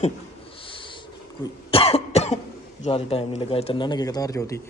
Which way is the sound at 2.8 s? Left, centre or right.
Centre.